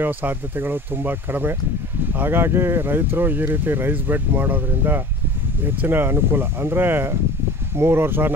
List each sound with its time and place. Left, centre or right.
0.0 s speech: right